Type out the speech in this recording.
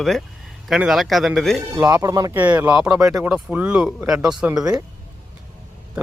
కానీ ఇది అలా కాదండి. ఇది లోపల మనకి లోపల బయట కూడా ఫుల్ రెడ్ వస్తుంది ఇది.